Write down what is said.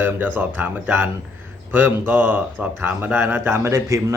มจะสอบถามอาจารย์เพิ่มก็สอบถามมาได้นะอาจารย์ไม่ได้พิมพ์นะ